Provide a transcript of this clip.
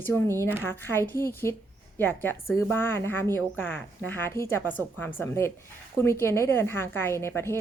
ช่วงนี้นะคะ ใครที่คิดอยากจะซื้อบ้านนะคะ มีโอกาสนะคะที่จะประสบความสำเร็จ คุณมีเกณฑ์ได้เดินทางไกลในประเทศ